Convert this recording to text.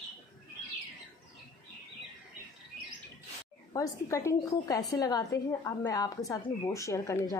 और इसकी कटिंग को कैसे लगाते हैं अब मैं आपके साथ में वो शेयर करने जा।